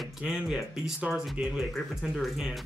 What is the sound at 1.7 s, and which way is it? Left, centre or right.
Speech, centre.